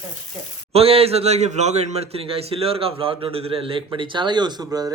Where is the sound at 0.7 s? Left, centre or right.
Centre.